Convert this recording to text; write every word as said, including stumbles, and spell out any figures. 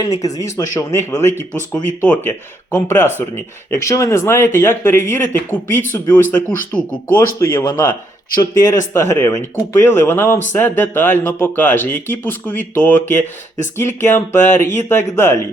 Звісно, що в них великі пускові токи, компресорні. Якщо ви не знаєте, як перевірити, купіть собі ось таку штуку. Коштує вона чотириста гривень. Купили, вона вам все детально покаже, які пускові токи, скільки ампер і так далі.